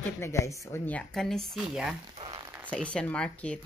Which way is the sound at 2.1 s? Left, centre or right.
Right.